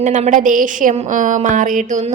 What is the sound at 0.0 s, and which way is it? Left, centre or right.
A woman's voice, right.